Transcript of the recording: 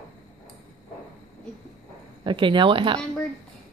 Okay, now what happened?